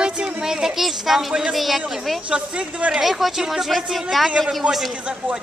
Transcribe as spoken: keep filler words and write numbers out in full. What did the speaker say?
Ми такі ж самі люди, як і ви. Що з цих дверей Ми хочемо тільки працівники жити так, як і усі. виходять І заходять.